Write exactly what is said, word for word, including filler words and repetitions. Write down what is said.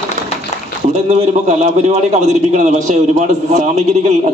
ഇവിടെ നിന്ന് വരുമ്പോൾ കലാപരിപാടിയൊക്കെ അവതരിപ്പിക്കണം, പക്ഷേ ഒരുപാട് സാമഗ്രികൾ.